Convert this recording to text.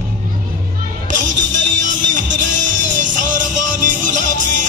तू जो दरिया में उतरे सारा पानी गुलाबी।